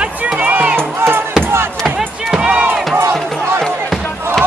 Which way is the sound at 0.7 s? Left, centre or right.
Right.